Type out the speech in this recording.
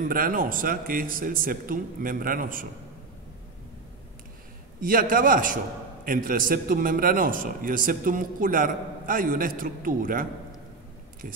Membranosa, que es el septum membranoso. Y a caballo, entre el septum membranoso y el septum muscular, hay una estructura que